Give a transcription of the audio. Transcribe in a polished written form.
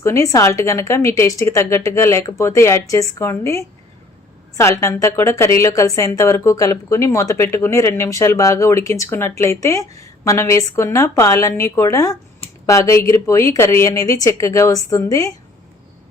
Salt కనుక మీ టేస్ట్కి తగ్గట్టుగా లేకపోతే యాడ్ చేసుకోండి. సాల్ట్ అంతా కూడా కర్రీలో కలిసేంత వరకు కలుపుకుని మూత పెట్టుకుని 2 నిమిషాలు బాగా ఉడికించుకున్నట్లయితే మనం వేసుకున్న పాలన్నీ కూడా బాగా ఎగిరిపోయి కర్రీ అనేది చిక్కగా వస్తుంది.